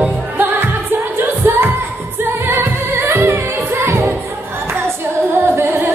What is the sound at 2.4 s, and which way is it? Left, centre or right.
Music, right.